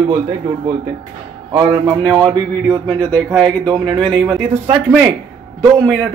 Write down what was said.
बोलते हैं, झूठ बोलते हैं। और हमने और भी वीडियोस में जो देखा है कि 2 मिनट में नहीं बनती, तो सच में 2 मिनट।